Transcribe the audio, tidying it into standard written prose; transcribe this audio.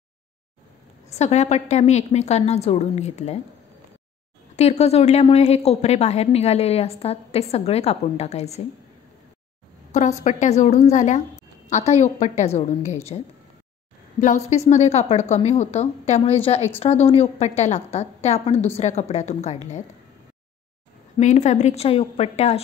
सगळ्या पट्ट्या मी एकमेकांना जोडून घेतल्या. तिरकं जोडल्यामुळे हे कोपरे बाहेर निघालेले असतात, ते सगळे कापून टाकायचे. क्रॉस पट्ट्या जोडून झाल्या, आता योगपट्ट्या जोडून घ्यायच्या. ब्लाऊज पीसमध्ये कापड कमी होतं, त्यामुळे ज्या एक्स्ट्रा दोन योगपट्ट्या लागतात त्या आपण दुसऱ्या कपड्यातून काढल्या आहेत. मेन फॅब्रिकच्या योगपट्ट्या.